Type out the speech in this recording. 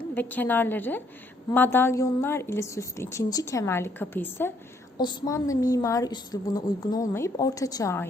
Ve kenarları madalyonlar ile süslü ikinci kemerli kapı ise Osmanlı mimari üslubuna uygun olmayıp Orta Çağ'a ait.